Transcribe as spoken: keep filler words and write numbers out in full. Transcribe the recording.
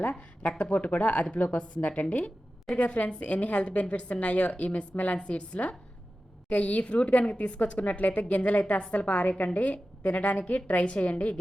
రక్తపోటు కూడా అదుపులోకి వస్తుందటండి. సరిగా ఫ్రెండ్స్, ఎన్ని హెల్త్ బెనిఫిట్స్ ఉన్నాయో ఈ మస్క్ మెలాన్ సీడ్స్లో. ఇక ఈ ఫ్రూట్ కనుక తీసుకొచ్చుకున్నట్లయితే గింజలు అయితే అస్సలు పారేయకండి, తినడానికి ట్రై చేయండి.